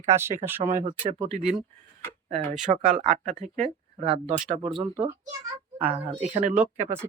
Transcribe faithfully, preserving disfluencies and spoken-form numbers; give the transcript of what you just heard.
কাজ শেখার সময় হচ্ছে প্রতিদিন সকাল আটটা থেকে রাত দশটা পর্যন্ত। আর এখানে লোক ক্যাপাসিটি।